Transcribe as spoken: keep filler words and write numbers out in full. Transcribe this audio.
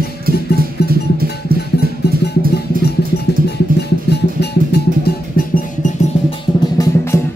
(no speech)